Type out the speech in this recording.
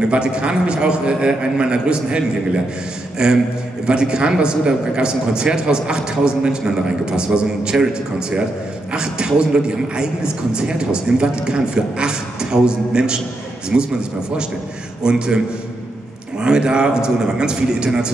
Im Vatikan habe ich auch einen meiner größten Helden kennengelernt. Im Vatikan war es so, da gab es ein Konzerthaus, 8000 Menschen haben da reingepasst, war so ein Charity-Konzert. 8000 Leute, die haben ein eigenes Konzerthaus im Vatikan für 8000 Menschen. Das muss man sich mal vorstellen. Und waren wir da und so, und da waren ganz viele internationale